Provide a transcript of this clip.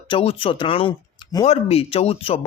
1493, Morbi 1400.